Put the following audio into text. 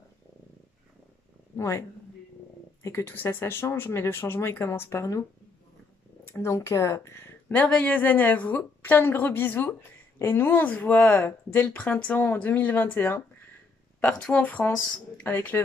Ouais. Et que tout ça, ça change, mais le changement, il commence par nous. Donc, merveilleuse année à vous, plein de gros bisous. Et nous, on se voit dès le printemps 2021, partout en France, avec le